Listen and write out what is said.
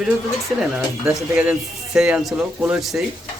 ভিডিওতে দেখছিলেন দেশে থেকে যে সেই আনছিল কলই সেই।